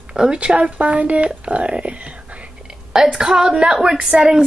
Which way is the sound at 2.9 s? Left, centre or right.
Centre.